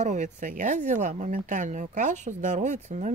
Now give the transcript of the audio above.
Здоровица. Я взяла моментальную кашу «Здоровица» номер.